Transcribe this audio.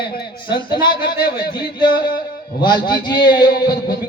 સંતના કરતે વધી વાલજીજીએ એ વખત ભૂમિકા.